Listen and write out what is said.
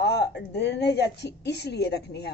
Drainage अच्छी इसलिए रखनी है।